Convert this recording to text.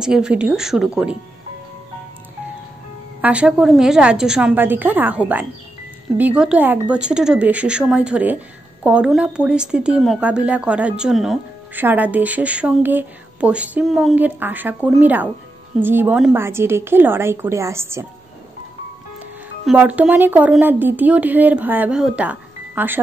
আজকের ভিডিও শুরু করি। আশাকর্মীর রাজ্য সম্পাদিকার আহ্বান। বিগত এক বছরেরও বেশি সময় ধরে করোনা পরিস্থিতি মোকাবিলা করার জন্য সারা দেশের সঙ্গে পশ্চিমবঙ্গের আশাকর্মীরাও জীবন বাজি রেখে লড়াই করে আসছে। বর্তমানে করোনার দ্বিতীয় ঢেউয়ের ভয়াবহতা আশা